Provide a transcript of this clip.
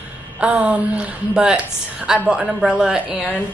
But I bought an umbrella and